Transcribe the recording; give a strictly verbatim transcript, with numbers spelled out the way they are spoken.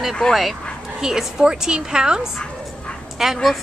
Boy. He is fourteen pounds and will